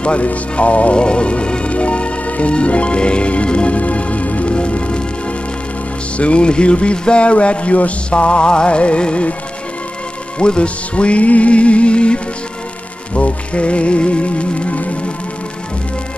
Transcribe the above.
But it's all in the game. Soon he'll be there at your side with a sweet bouquet.